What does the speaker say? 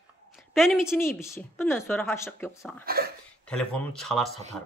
Benim için iyi bir şey. Bundan sonra harçlık yok sana. Telefonunu çalar satarım.